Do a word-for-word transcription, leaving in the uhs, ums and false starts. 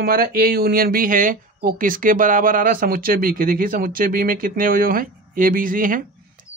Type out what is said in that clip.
हमारा A union B है वो किसके बराबर आ रहा है, समुच्चय बी के। देखिए समुच्चय बी में कितने अवयव हैं, A B C हैं।